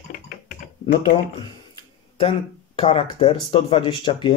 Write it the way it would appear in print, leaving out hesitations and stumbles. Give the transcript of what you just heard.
No to ten charakter 125.